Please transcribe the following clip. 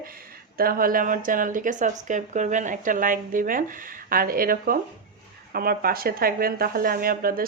তাহলে আমার চ্যানেলটিকে সাবস্ক্রাইব করবেন, একটা লাইক দিবেন, আর এরকম আমার পাশে থাকবেন। তাহলে আমি আপনাদের